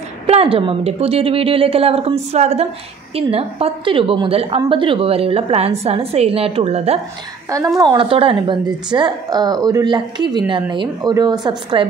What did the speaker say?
Plant മമ്മിന്റെ പുതിയൊരു വീഡിയോയിലേക്ക് എല്ലാവർക്കും സ്വാഗതം. ഇന്ന് 10 രൂപ മുതൽ 50 രൂപ വരെയുള്ള പ്ലാന്റ്സാണ് സെയിലിനായിട്ടുള്ളത്. നമ്മൾ ഓണത്തോടനുബന്ധിച്ച് ഒരു ലക്കി വിന്നറിനെയും ഒരു സബ്സ്ക്രൈബർ